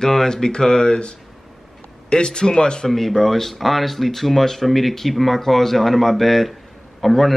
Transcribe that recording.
Guns because it's too much for me, bro. It's honestly too much for me to keep in my closet, under my bed. I'm running